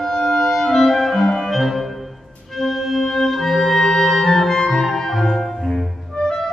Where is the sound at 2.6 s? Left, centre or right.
Centre.